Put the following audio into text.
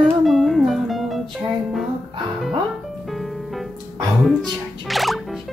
너무너무 잘 먹어. 옳지, 옳지, 옳지.